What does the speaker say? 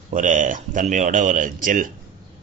ஒரு தன்மையோட ஒரு ஜெல்.